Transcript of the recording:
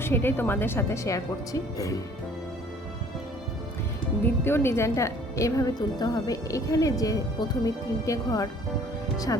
সেটাই তোমাদের সাথে শেয়ার করছি। দ্বিতীয় ডিজাইনটা এভাবে তুলতে হবে। এখানে যে প্রথমে তিনটে ঘর সাদা।